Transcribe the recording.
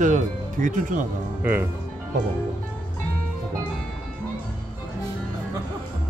되게 쫀쫀하다. 네. 봐봐. 봐봐.